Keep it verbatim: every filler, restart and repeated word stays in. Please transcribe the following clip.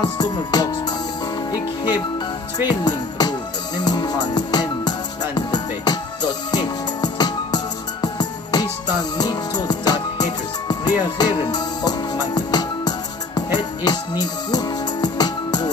Stomme vlogs maken. Ik heb tweelingbroer, Nimman en Van de Beek. Dat heet. Die staan niet toe dat haters reageren op mijn kanaal. Het is niet goed.